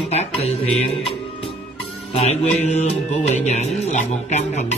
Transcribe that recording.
Tác từ thiện tại quê hương của Huệ Nhẫn là 100%.